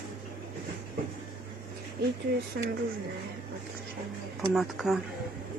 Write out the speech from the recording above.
I tu są różne odcienie. Pomadka.